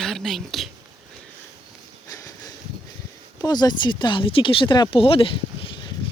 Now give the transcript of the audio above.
Гарненькі. Позацвітали. Тільки ще треба погоди.